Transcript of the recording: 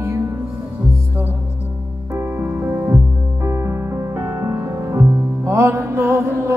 You start. On another.